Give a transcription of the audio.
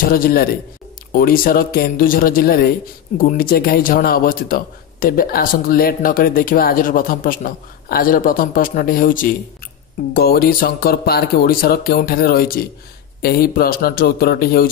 ଜିଲ୍ଲାରେ। ଓଡ଼ିଶାର କେନ୍ଦୁଝର ଜିଲ୍ଲାରେ ଗୁଣ୍ଡିଚାଘାଇ ଝରଣା ଅବସ୍ଥିତ। ତେବେ ଆସନ୍ତୁ ଲେଟ୍ ନକରି ଦେଖିବା ଆଜିର ପ୍ରଥମ ପ୍ରଶ୍ନ। ଆଜିର ପ୍ରଥମ ପ୍ରଶ୍ନଟି ହେଉଛି, ଗୌରୀ ଶଙ୍କର ପାର୍କ ଓଡ଼ିଶାର କେଉଁଠାରେ ରହିଛି? ଏହି ପ୍ରଶ୍ନଟିର ଉତ୍ତରଟି ହେଉଛି।